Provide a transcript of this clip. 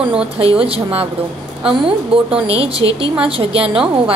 થયો જમાવડો. અમુક બોટોને જેટીમાં જગ્યા ન હોવા.